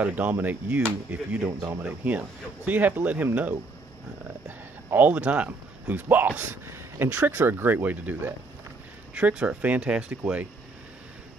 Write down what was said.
To dominate you if you don't dominate him. So you have to let him know all the time who's boss. And tricks are a great way to do that. Tricks are a fantastic way.